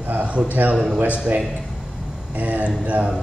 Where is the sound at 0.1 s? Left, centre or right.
Right.